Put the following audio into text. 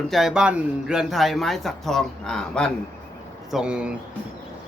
นใจบ้านเรือนไทยไม้สักทองบ้าน ทรง